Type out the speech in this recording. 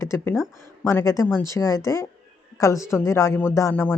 తిప్పినా మనకైతే మంచిగా అయితే కలుస్తుంది రాగి ముద్ద అన్నం.